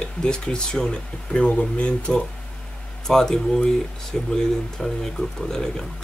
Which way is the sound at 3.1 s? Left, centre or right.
Centre.